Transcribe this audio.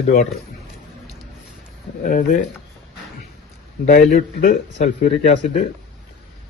Water, അതായത് diluted sulphuric acid.